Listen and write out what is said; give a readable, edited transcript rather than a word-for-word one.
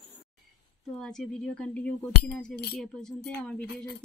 তো আজকে video continue করছি না, আজকে ভিডিও পর্যন্তই। আমার ভিডিও যদি